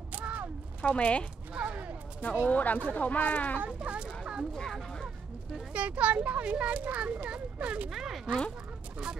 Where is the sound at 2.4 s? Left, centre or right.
Left.